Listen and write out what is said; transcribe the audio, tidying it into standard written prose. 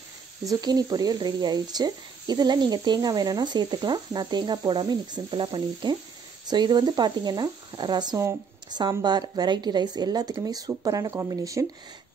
Zucchini பொரியல் ready ஆயிடுச்சு. இதில் நீங்கள் தேங்காய் வேணும்னா சேர்த்துக்கலாம். நான் தேங்காய் போடாமல் இன்றைக்கி சிம்பிளாக பண்ணியிருக்கேன். ஸோ இது வந்து பார்த்திங்கன்னா ரசம், சாம்பார், வெரைட்டி ரைஸ் எல்லாத்துக்குமே சூப்பரான காம்பினேஷன்.